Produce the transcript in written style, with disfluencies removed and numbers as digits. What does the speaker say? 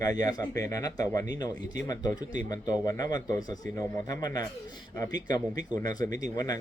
Kāyā sabbe nānattavaṇṇino, iddhimanto jutimanto vaṇṇavanto yasassino, modamānā abhikkāmuṃ bhikkhūnaṃ samitiṃ vanaṃ.